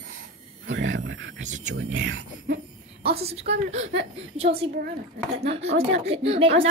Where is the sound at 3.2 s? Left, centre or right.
Right.